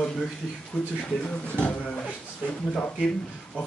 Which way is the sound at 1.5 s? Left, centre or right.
Left.